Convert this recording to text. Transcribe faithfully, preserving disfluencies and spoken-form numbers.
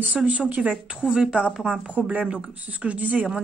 Une solution qui va être trouvée par rapport à un problème. Donc, c'est ce que je disais, à mon